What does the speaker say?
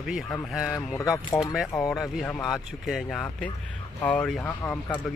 अभी हम हैं मुर्गा फार्म में और अभी हम आ चुके हैं यहाँ पे और यहाँ आम का।